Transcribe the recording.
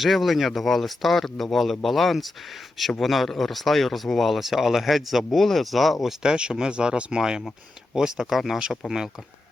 Живлення, давали старт, давали баланс, щоб вона росла і розвивалася. Але геть забули за ось те, що ми зараз маємо. Ось така наша помилка.